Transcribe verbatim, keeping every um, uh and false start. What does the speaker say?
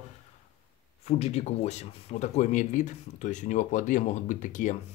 Фуджи Кику восемь. Вот такой имеет вид, то есть у него плоды могут быть такие.